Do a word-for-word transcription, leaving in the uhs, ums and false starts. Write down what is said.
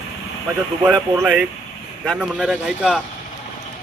माझ्या दुबळ्या पोरला एक गाणं म्हणणाऱ्या गायिका.